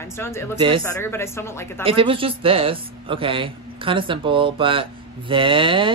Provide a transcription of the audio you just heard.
Rhinestones. It looks much better, but I still don't like it that much. If it was just this, okay, kind of simple, but this.